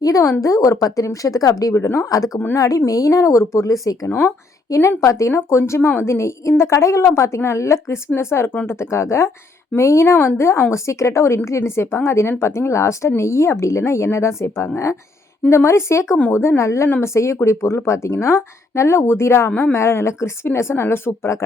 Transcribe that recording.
இதை வந்து ஒரு 10 நிமிஷத்துக்கு அப்படியே விடணும். அதுக்கு முன்னாடி மெயினான ஒரு பொருள் சேர்க்கணும். என்னென்னு பார்த்தீங்கன்னா கொஞ்சமாக வந்து நெய். இந்த கடைகள்லாம் பார்த்தீங்கன்னா நல்லா கிறிஸ்பினஸாக இருக்கணுன்றதுக்காக மெயினாக வந்து அவங்க சீக்ரெட்டாக ஒரு இன்க்ரீடியன்ட் சேர்ப்பாங்க. அது என்னென்னு பார்த்தீங்கன்னா லாஸ்ட்டாக நெய், அப்படி இல்லைன்னா எண்ணெய் தான் சேர்ப்பாங்க. இந்த மாதிரி சேர்க்கும் போது நல்லா நம்ம செய்யக்கூடிய பொருள் பார்த்தீங்கன்னா நல்லா உதிராமல் மேலே நல்லா கிறிஸ்பினஸாக நல்லா சூப்பராக.